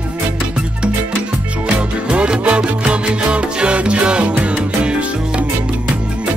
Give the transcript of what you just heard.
So have you heard about the coming of Jah Jah will be soon?